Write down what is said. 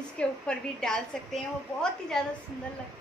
इसके ऊपर भी डाल सकते हैं, वो बहुत ही ज़्यादा सुंदर लगता।